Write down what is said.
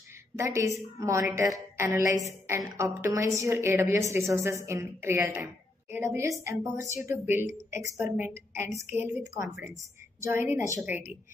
That is, monitor, analyze, and optimize your AWS resources in real time. AWS empowers you to build, experiment, and scale with confidence. Join in AshokIT.